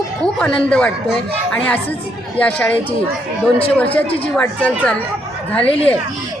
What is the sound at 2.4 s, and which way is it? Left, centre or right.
A woman's voice, centre.